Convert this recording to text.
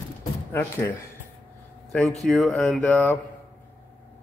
Okay, thank you, and.